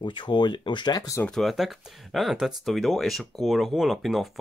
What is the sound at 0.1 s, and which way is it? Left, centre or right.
Speech, left.